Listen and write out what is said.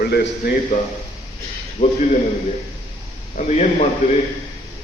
ಒಳ್ಳೆಯ ಸ್ನೇಹಿತ, ಗೊತ್ತಿದೆ ನನಗೆ. ಅಂದ್ರೆ ಏನು ಮಾಡ್ತೀರಿ?